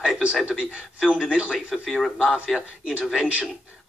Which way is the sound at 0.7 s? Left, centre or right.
Centre.